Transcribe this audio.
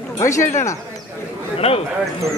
ವಯಸ್ಸು ಹೇಳ್ರಣ್ಣ.